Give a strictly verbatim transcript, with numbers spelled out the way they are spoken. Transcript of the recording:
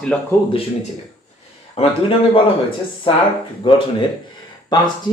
লক্ষ্য উদ্দেশ্য নিচে লেখো। আমার দুই নঙ্গে বলা হয়েছে সার্ক গঠনের পাঁচটি।